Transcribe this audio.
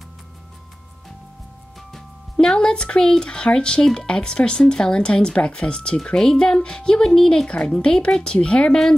Now let's create heart-shaped eggs for St. Valentine's breakfast. To create them, you would need a carding paper, two hairbands,